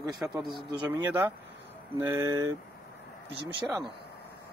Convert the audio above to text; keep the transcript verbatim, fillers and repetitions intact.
Światła dużo mi nie da. Widzimy się rano.